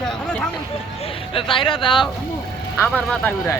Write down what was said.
সাইরা দাও, আমার মাথা ঘুরায়।